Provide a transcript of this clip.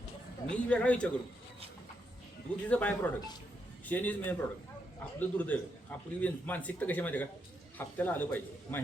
मी वेगळा विचार करतो. दूध is a by product, शेण is main product. आपलं दुर्दैव, आपली मानसिकता कशी माहिती आहे का? हप्त्याला आलं पाहिजे.